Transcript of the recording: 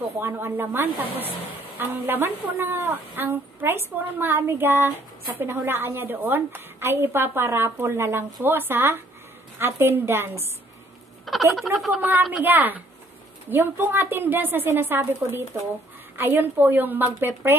Po kung ano ang laman. Tapos, ang laman po na, ang price po ng mga amiga sa pinahulaan niya doon ay ipaparaffle na lang po sa attendance. Take note po mga amiga, yung pong attendance na sinasabi ko dito, ayun po yung magpe-press.